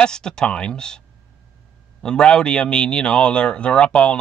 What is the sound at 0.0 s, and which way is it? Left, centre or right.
Speech, centre.